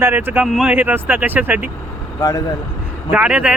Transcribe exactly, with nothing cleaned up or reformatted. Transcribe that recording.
बंधाऱ्याचं काम. मग हे रस्ता कशासाठी? गाड्या जायला. गाड्या जायला.